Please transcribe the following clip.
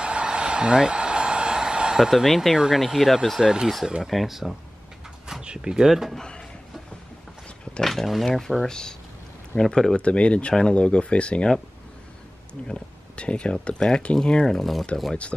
All right. But the main thing we're going to heat up is the adhesive, okay? So that should be good. Let's put that down there first. We're going to put it with the Made in China logo facing up. I'm going to take out the backing here. I don't know what that white stuff